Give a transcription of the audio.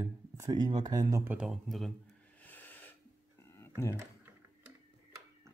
Für ihn war keine Noppe da unten drin. Ja.